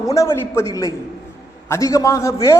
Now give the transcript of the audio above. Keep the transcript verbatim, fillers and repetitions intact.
உணவளிப்பதில்லை, அதிகமாக.